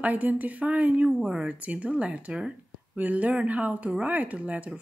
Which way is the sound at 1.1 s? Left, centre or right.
Centre.